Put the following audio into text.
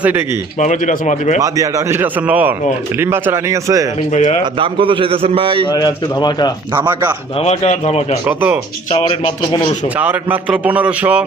এটা কি? বামে যেটা আছে মাদি ভাই। মাদি, আর ডান যেটা আছে নর। নর। ডিম বাচ্চা রানিং আছে? রানিং ভাইয়া। আর দাম কত চাইতেছেন ভাই? ভাই আজকে ধামাকা। ধামাকা। ধামাকা ধামাকা। কত? চাওয়ার রেট মাত্র 1500। চাওয়ার রেট মাত্র 1500।